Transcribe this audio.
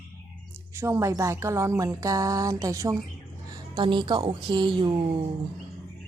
ช่วงบ่ายๆก็ร้อนเหมือนกัน แต่ช่วง ตอนนี้ก็โอเคอยู่